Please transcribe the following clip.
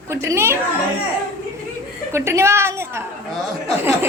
കുട്ടുണ്ണി, കുട്ടുണ്ണി വാങ്ങ്.